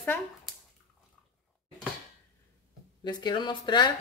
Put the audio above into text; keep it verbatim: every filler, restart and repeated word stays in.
Les quiero mostrar.